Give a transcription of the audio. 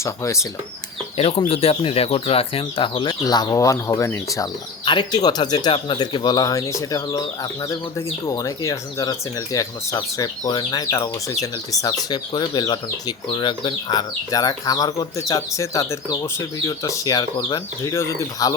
হয়েছিল। এরকম যদি আপনি রেকর্ড রাখেন তাহলে লাভবান হবেন ইনশাআল্লাহ। আরেকটি কথা যেটা আপনাদেরকে বলা হয়নি সেটা হলো, আপনাদের মধ্যে কিন্তু অনেকেই আছেন যারা চ্যানেলটি এখনও সাবস্ক্রাইব করেন নাই, তারা অবশ্যই চ্যানেলটি সাবস্ক্রাইব করে bell button click করে রাখবেন। আর যারা খামার করতে চাচ্ছে তাদেরকে অবশ্যই ভিডিওটা শেয়ার করবেন। ভিডিও যদি ভালো